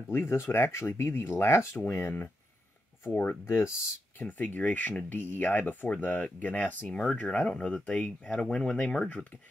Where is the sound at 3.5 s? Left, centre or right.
Left.